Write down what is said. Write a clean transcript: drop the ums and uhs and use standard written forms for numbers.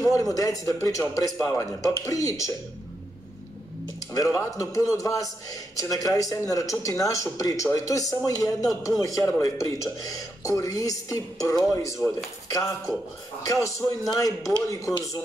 Volimo deci da pričamo pre spavanja? Pa priče. Verovatno puno od vas će na kraju seminara čuti našu priču, ali to je samo jedna od puno Herbalife priča. Koristi proizvode. Kako? Kao svoj najbolji konzument.